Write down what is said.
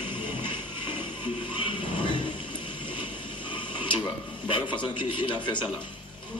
Tu vois, bah, la façon qu'il a fait ça là.